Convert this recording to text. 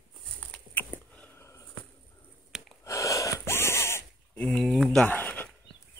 Да.